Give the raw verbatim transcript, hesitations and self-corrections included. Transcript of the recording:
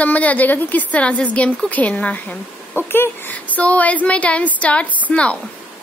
समझ आ जाएगा कि किस तरह से इस गेम को खेलना है। Okay, so as my time starts now.